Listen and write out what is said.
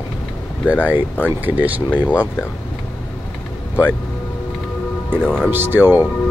that I unconditionally love them. But, you know, I'm still